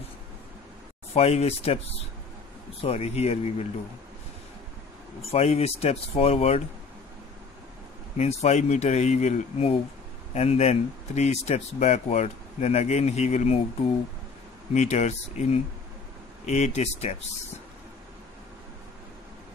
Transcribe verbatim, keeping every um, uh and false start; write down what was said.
Five steps, sorry, here we will do five steps forward, means five meter he will move, and then three steps backward, then again he will move two meters in eight steps.